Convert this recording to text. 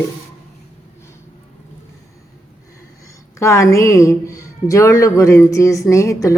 కానీ జోళ్ళు గురించి స్నేహితులు.